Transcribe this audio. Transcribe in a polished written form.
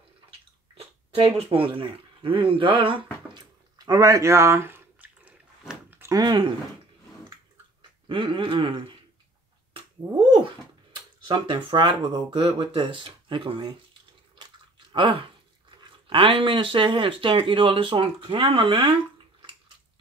Tablespoons in there. Got 'em. All right, y'all. Woo. Something fried will go good with this. Look at me. I ain't mean to sit here and stare and eat all this on camera, man.